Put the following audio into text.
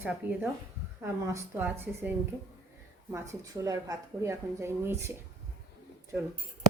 চাপিয়ে দাও। আর মাছ তো আছে সেদিনকে, মাছের ঝোল আর ভাত করি। এখন যাই নিচে, চলো।